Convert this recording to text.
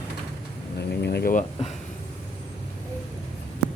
Ano yung ginagawa?